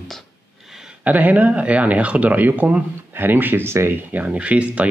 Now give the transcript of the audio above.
أنا هنا يعني هاخد رأيكم هنمشي إزاي، يعني في.